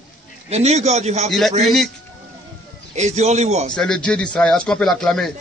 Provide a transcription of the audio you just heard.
The new God you have to Il est praise unique. Is the only one. C'est le Dieu d'Israël. Est-ce qu'on peut l'acclamer?